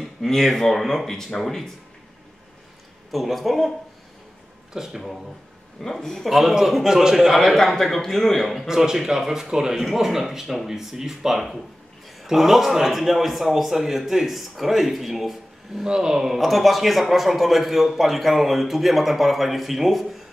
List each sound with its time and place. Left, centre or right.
0.0 s speech: centre
3.1 s speech: centre
4.7 s speech: centre
5.8 s a man's voice: centre
6.2 s speech: centre
7.3 s speech: centre
8.6 s speech: centre